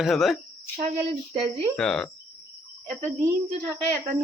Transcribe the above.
তই? ছাগলী দুটা যি। এটা দিনটো থাকে, এটা।